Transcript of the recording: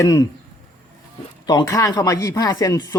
น สองข้างเข้ามา 25 เซน